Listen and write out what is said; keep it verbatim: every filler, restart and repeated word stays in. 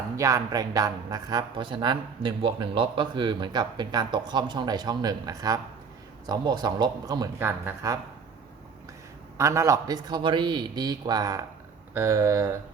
ญญาณแรงดันนะครับ เพราะฉะนั้นหนึ่งบวกหนึ่งลบก็คือเหมือนกับเป็นการตกคร่อมช่องใดช่องหนึ่งนะครับสองบวกสองลบก็เหมือนกันนะครับ Analog Discovery ดีกว่าเอ่อ